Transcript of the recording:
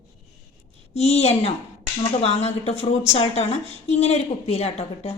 ENO നമുക്ക് വാങ്ങാൻ കിട്ടും. ഫ്രൂട്ട് സാൾട്ടാണ്. ഇങ്ങനെ ഒരു കുപ്പിയിലാട്ടോ കിട്ടുക.